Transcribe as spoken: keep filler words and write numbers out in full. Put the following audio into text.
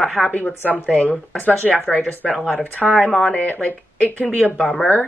Not happy with something, especially after I just spent a lot of time on it, like it can be a bummer.